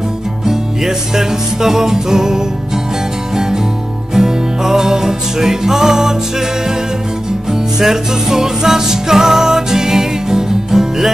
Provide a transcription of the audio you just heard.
Jestem z tobą tu. Oczy, oczy, sercu sól zaszkodzi.